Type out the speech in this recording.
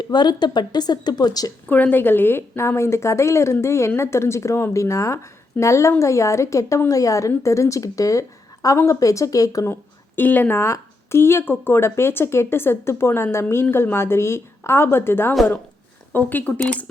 வருத்தப்பட்டு செத்து போச்சு. குழந்தைகளே, நாம் இந்த கதையிலிருந்து என்ன தெரிஞ்சுக்கிறோம் அப்படின்னா, நல்லவங்க யார் கெட்டவங்க யாருன்னு தெரிஞ்சுக்கிட்டு அவங்க பேச்சை கேட்கணும். இல்லைனா தீய கொக்கோட பேச்சை கேட்டு செத்து போன அந்த மீன்கள் மாதிரி ஆபத்து தான் வரும். ஓகே குட்டீஸ்.